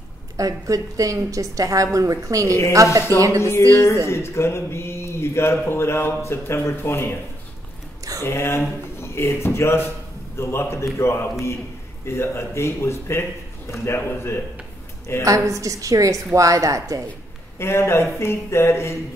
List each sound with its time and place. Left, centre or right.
0.4 s a woman's voice: right
3.7 s speech: left
8.2 s speech: left
15.2 s a woman's voice: right
17.6 s speech: left